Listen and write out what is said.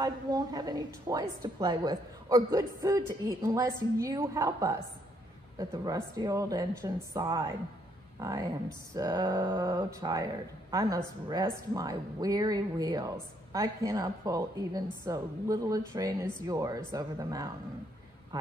Won't have any toys to play with or good food to eat unless you help us." But the rusty old engine sighed. "I am so tired. I must rest my weary wheels. I cannot pull even so little a train as yours over the mountain.